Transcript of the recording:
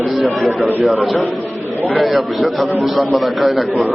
Erzincan plakalı bir araca fren yapınca tabii buzlanmadan kaynaklı olarak.